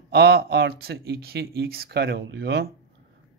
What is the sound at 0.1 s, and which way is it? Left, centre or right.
Speech, right.